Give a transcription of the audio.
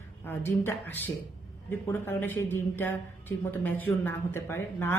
ডিমটা আসে, যদি কোনো কারণে সেই ডিমটা ঠিকমতো ম্যাচিওর না হতে পারে, না।